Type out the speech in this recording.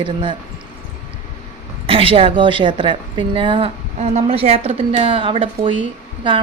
ഇരുന്ന് ഘോഷയാത്ര. പിന്നെ നമ്മൾ ക്ഷേത്രത്തിന്റെ അവിടെ പോയി.